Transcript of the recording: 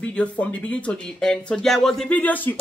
Video from the beginning to the end. So there was a video she